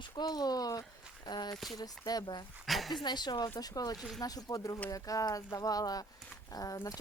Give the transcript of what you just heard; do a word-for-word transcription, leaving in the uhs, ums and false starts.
Школу е, через тебе. А ти знайшов автошколу через нашу подругу, яка здавала е, навчальну.